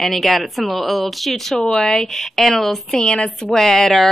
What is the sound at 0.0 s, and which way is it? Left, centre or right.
A woman's voice, centre.